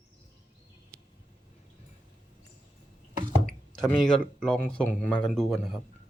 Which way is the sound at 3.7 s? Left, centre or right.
Centre.